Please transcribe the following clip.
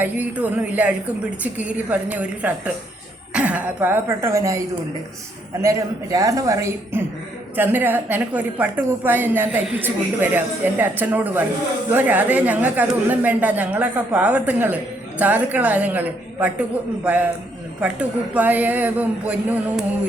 കഴുകിയിട്ടൊന്നുമില്ല, അഴുക്കും പിടിച്ച് കീറി പറഞ്ഞ ഒരു ഷർട്ട്, പാവപ്പെട്ടവനായതുകൊണ്ട്. അന്നേരം രാധ പറയും, ചന്ദ്ര, നിനക്കൊരു പട്ടുകുപ്പായം ഞാൻ തയ്പ്പിച്ച് കൊണ്ടുവരാം, എന്റെ അച്ഛനോട് പറഞ്ഞു. അയ്യോ രാധേ, ഞങ്ങൾക്കതൊന്നും വേണ്ട, ഞങ്ങളൊക്കെ പാവത്തുങ്ങൾ, സാധുക്കളാ ഞങ്ങൾ. പട്ടുകുപ്പായവും പൊന്നു.